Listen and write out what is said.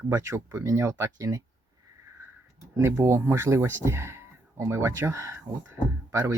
Бачок поміняв, так і не було можливості омивача. От перший.